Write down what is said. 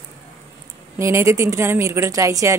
నేనైతే తింటున్నాను, మీరు కూడా ట్రై చేయాలి.